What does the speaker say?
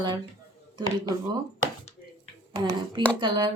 Colour তৈরি করব, pink colour.